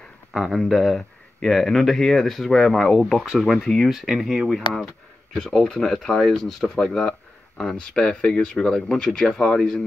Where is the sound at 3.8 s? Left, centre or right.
Centre.